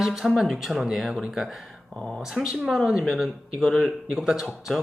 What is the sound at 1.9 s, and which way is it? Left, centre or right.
Speech, centre.